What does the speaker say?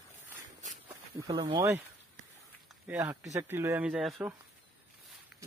ইফালে মই এই শাক্তি চাক্তি লৈ আমি যাই আছো।